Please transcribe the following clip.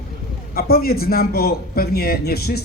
A powiedz nam, bo pewnie nie wszyscy.